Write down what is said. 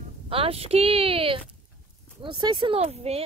Acho que... Não sei se 90...